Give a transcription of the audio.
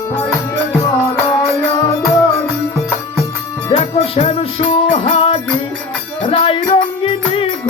দেখো শ্যাম সুহাগী রাই রঙ্গিনী।